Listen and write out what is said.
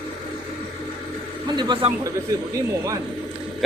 มันจะประซ้ำข่อยไปซื้อพวกนี้โมมานี่